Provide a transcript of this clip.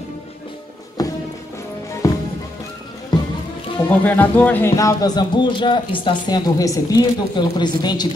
O governador Reinaldo Azambuja está sendo recebido pelo presidente